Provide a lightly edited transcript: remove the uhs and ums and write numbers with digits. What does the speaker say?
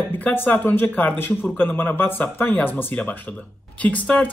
Birkaç saat önce kardeşim Furkan'ın bana WhatsApp'tan yazmasıyla başladı. Kickstarter.